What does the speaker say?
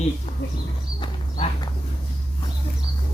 ไป